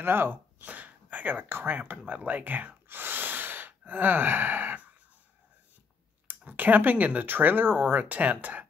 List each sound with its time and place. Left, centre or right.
0.0 s speech: right
2.9 s gasp: right
6.2 s a sound: right
7.1 s speech: right